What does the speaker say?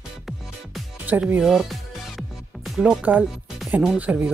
Servidor local en un servidor.